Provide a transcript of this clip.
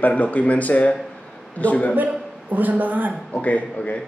Prepare documents ya. Terus juga Dokumen urusan belakangan. Oke.